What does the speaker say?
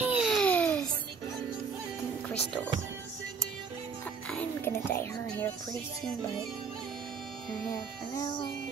Yes! Crystal. I'm gonna dye her hair pretty soon, but her hair for now.